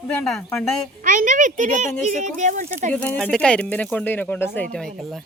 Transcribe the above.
ഇത് കണ്ടാ പണ്ട് അതിന്റെ വിത്തിന് ഇതേപോലത്തെ പണ്ട് കരിമ്പിനെ കൊണ്ട് ഇതിനെ കൊണ്ട് സ്ലേറ്റ് വായിക്കല്ലേ.